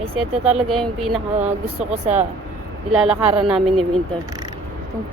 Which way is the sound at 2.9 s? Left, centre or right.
Centre.